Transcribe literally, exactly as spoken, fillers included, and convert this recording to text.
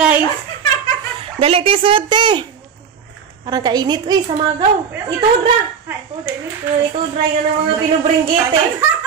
Guys. Dali ti sud te. Parang kainit uy sa magaw. Ito dra. Ha, ito din. Uh, ito dra nga ng mga pinubringgite.